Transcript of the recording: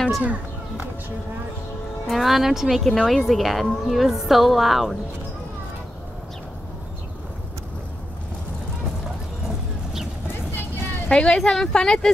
I want him to make a noise again. He was so loud. Are you guys having fun at the